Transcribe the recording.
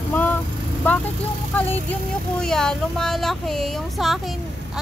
Ma, bakit yung caladium nyo, kuya, lumalaki? Yung sa akin,